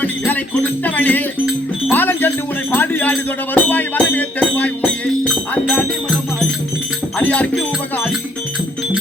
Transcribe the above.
வேலை கொடுத்தவளே, பாலன் சென்று உன்னை பாடி ஆடி தொட வருவாய், வரமே தருவாய் உமையே. அந்த அடி மகமாரி அடியாருக்கு உபகாரி.